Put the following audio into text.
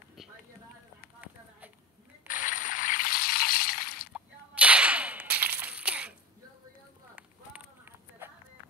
طيب هذا العقاب تبعك. يلا يلا يلا بابا مع السلامة.